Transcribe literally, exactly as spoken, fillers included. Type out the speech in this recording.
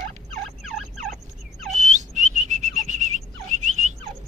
(no speech)